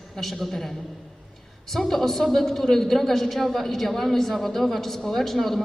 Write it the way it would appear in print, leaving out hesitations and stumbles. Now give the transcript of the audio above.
Naszego terenu. Są to osoby, których droga życiowa i działalność zawodowa czy społeczna od